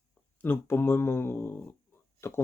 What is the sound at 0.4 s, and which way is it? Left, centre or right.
Speech, left.